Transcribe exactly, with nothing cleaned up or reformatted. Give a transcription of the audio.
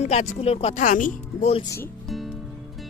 গাছগুলোর কথা আমি বলছি।